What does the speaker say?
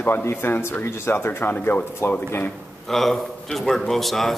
On defense, or are you just out there trying to go with the flow of the game? Just work both sides.